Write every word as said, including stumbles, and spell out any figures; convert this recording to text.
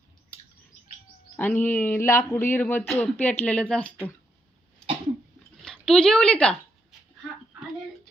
आणि हे लाकूड इरबत पेटलेलंच असतं. तू जेवली का? हा, आले.